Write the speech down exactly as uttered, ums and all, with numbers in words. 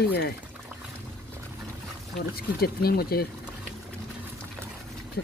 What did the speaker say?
है और इसकी जितनी मुझे।